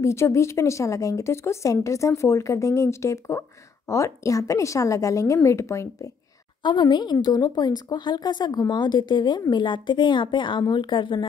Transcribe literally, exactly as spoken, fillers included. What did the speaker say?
बीचों बीच पे निशान लगाएंगे। तो इसको सेंटर से हम फोल्ड कर देंगे इंच टेप को और यहाँ पे निशान लगा लेंगे मिड पॉइंट पे। अब हमें इन दोनों पॉइंट्स को हल्का सा घुमाव देते हुए मिलाते हुए यहाँ पे arm hole curve बना।